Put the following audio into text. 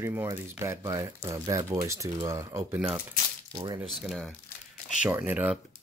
Three more of these bad boys to open up. We're just gonna shorten it up.